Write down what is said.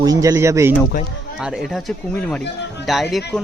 উইনজালি যাবে এই নৌকায়। আর এটা হচ্ছে কুমিরমারি, ডাইরেক্ট কোনো।